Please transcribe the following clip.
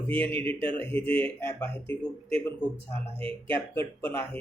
VN editor हे जे app आहे ते पण खूप छान आहे. कॅपकट पण आहे.